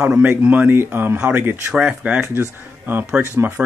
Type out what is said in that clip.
How to make money, how to get traffic. I actually just purchased my first.